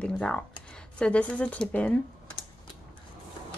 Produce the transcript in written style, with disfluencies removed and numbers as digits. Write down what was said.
Things out. So this is a tip-in.